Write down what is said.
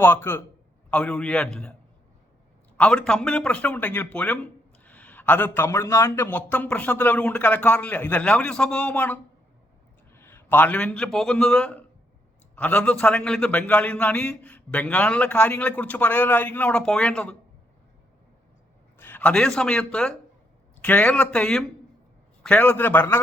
വാക്ക് അവരൊഴിയാറില്ല. അവർ തമ്മിൽ പ്രശ്നമുണ്ടെങ്കിൽ പോലും അത് തമിഴ്നാടിന്റെ മൊത്തം പ്രശ്നത്തിൽ അവർ കൊണ്ട് കലക്കാറില്ല. ഇതെല്ലാവരും സ്വഭാവമാണ്. പാർലമെൻറ്റിൽ പോകുന്നത് അതത് സ്ഥലങ്ങളിൽ നിന്ന്, ബംഗാളിൽ നിന്നാണ് ഈ ബംഗാളിലെ കാര്യങ്ങളെക്കുറിച്ച് പറയാനായിരിക്കണം അവിടെ പോകേണ്ടത്. അതേ സമയത്ത് കേരളത്തെയും കേരളത്തിലെ ഭരണ